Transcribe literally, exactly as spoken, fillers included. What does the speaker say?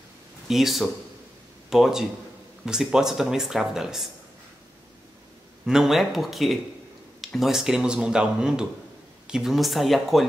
Isso pode, você pode se tornar um escravo delas. Não é porque nós queremos mudar o mundo que vamos sair acolhendo.